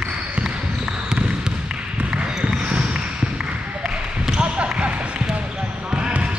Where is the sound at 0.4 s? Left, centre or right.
Centre.